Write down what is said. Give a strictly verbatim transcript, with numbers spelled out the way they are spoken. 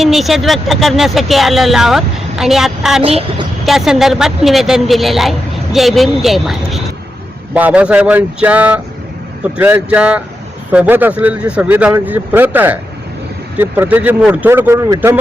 निषेध व्यक्त करण्यासाठी आलेलो आहोत आणि आता आम्ही त्या संदर्भात निवेदन दिलेलं आहे. जय भीम, जय महाराष्ट्र. बाबासाहेबांच्या पुतळ्याच्या सोबत असलेली जी संविधानाची जी प्रत आहे, ती प्रतेची मोडतोड करून विटंबना.